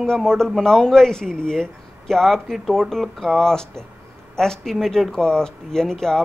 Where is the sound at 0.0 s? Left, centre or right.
Centre.